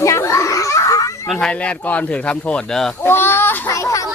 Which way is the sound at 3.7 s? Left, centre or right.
Left.